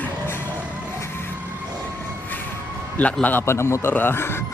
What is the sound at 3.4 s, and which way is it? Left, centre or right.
Speech, left.